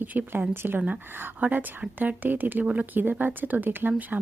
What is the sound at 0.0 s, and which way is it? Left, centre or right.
Speech, right.